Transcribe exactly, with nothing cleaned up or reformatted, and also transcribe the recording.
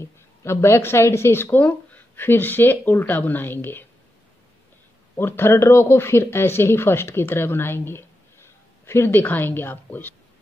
अब back side से इसको फिर से उल्टा बनाएंगे और थर्ड रो को फिर ऐसे ही फर्स्ट की तरह बनाएंगे, फिर दिखाएंगे आपको।